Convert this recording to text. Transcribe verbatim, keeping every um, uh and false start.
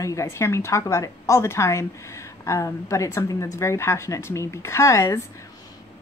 You guys hear me talk about it all the time, um, but it's something that's very passionate to me because